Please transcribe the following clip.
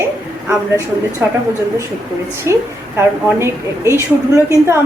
আমরা সন্ধ্যে 6টা পর্যন্ত শ্যুট করেছি, কারণ অনেক এই শ্যুটগুলো কিন্তু।